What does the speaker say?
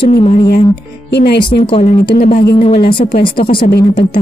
Ni Marian. Inayos niya ang collar nito na bahagyang nawala sa pwesto kasabay ng pagtawa.